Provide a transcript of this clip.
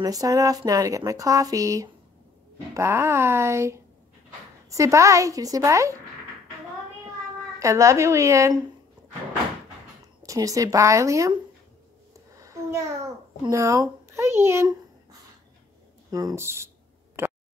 Going to sign off now to get my coffee. Bye. Say bye. Can you say bye? I love you, Mama. I love you, Ian. Can you say bye, Liam? No. No. Hi, Ian.